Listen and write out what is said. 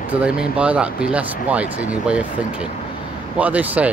Do they mean by that? Be less white in your way of thinking. What are they saying?